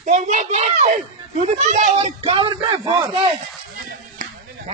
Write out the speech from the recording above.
ஒரு cover drive 4.